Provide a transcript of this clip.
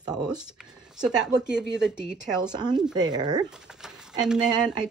those. So that will give you the details on there. And then I